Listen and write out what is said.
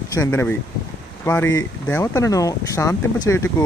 చెందినవి. వారి దేవతలను శాంతింపచేయుటకు.